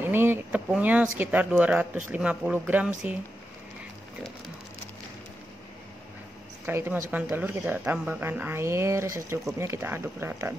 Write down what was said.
Ini tepungnya sekitar 250 gram sih. Setelah itu masukkan telur, kita tambahkan air secukupnya, kita aduk rata.